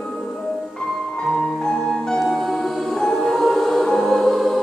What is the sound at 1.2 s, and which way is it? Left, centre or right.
Music, centre.